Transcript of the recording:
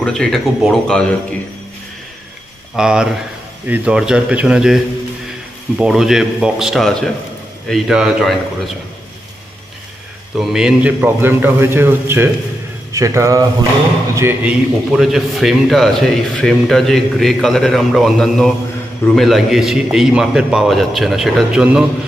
করেছে, এটা খুব বড় কাজ আর কি। আর এই দরজার পেছনে যে বড় যে বক্সটা আছে এইটা জয়েন করেছে। তো মেন যে প্রবলেমটা হয়েছে হচ্ছে সেটা হলো যে এই ওপরে যে ফ্রেমটা আছে, এই ফ্রেমটা যে গ্রে কালারের আমরা অন্যান্য রুমে লাগিয়েছি এই মাপের পাওয়া যাচ্ছে না। সেটার জন্য